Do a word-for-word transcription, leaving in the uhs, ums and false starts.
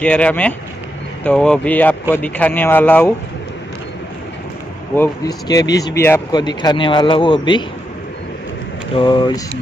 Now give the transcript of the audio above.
केरे में, तो वो भी आपको दिखाने वाला हूँ। वो इसके बीज भी आपको दिखाने वाला हूँ अभी। तो इस।